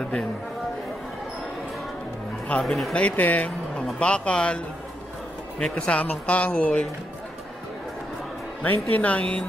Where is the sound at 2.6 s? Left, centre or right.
Centre.